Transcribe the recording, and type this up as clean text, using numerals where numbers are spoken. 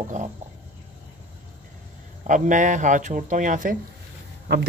होगा आपको। अब मैं हाथ छोड़ता हूँ यहाँ से। अब।